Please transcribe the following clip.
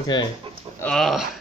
Okay. Ugh.